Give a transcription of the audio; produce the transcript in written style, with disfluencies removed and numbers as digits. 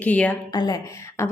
ചെയ്യുക അല്ലേ?